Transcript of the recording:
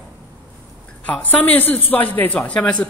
好，上面是铸造型内质网，下面是。